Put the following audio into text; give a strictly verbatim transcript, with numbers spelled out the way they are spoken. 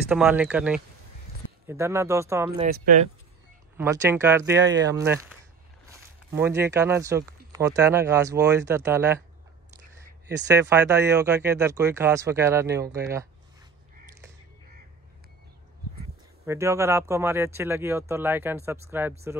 इस्तेमाल नहीं करनी। इधर ना दोस्तों हमने इस पर मल्चिंग कर दिया। ये हमने मूंजी का ना जो होता है ना घास, वो इधर डाला है। इससे फ़ायदा ये होगा कि इधर कोई घास वगैरह नहीं होगा। वीडियो अगर आपको हमारी अच्छी लगी हो तो like and subscribe ज़रूर।